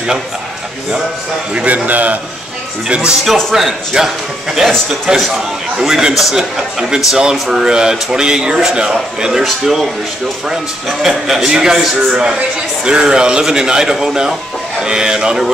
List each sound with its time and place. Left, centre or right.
1.5 s a man's voice: right
1.9 s a man's voice: right
2.9 s a man's voice: centre
3.3 s a man's voice: centre
3.5 s a man's voice: centre
4.6 s a man's voice: centre
9.4 s a man's voice: centre